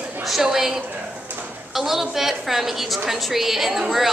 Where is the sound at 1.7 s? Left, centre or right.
Centre.